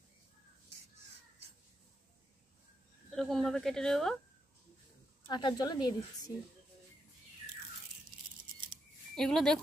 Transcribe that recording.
এরকমভাবে কেটে নেব, আটার জলে দিয়ে দিচ্ছি। এগুলো দেখুন।